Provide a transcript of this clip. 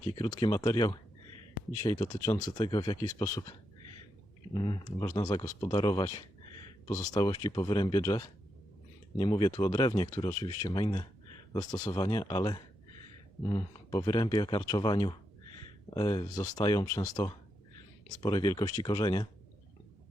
Taki krótki materiał dzisiaj dotyczący tego, w jaki sposób można zagospodarować pozostałości po wyrębie drzew. Nie mówię tu o drewnie, które oczywiście ma inne zastosowanie, ale po wyrębie, okarczowaniu zostają często sporej wielkości korzenie.